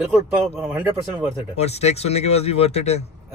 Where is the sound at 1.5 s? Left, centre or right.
Centre.